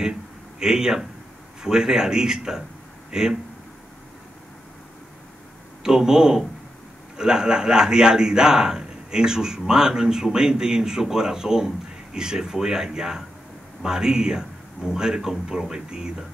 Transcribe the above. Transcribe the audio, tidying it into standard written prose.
Ella fue realista, tomó la realidad en sus manos, en su mente y en su corazón, y se fue allá. María, mujer comprometida.